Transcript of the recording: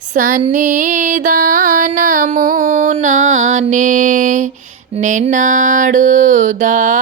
సన్నిధానమునానే నెన్నాడు.